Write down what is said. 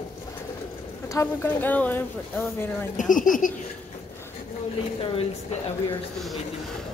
I thought we were gonna get an elevator right now. No, later we are still waiting.